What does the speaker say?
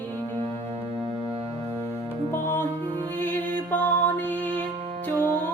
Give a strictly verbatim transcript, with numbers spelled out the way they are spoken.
বাহির পানে।